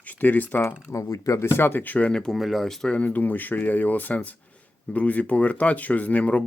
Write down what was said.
400, мабуть, 50, якщо я не помиляюсь, то я не думаю, що є його сенс, друзі, повертати, щось з ним робити.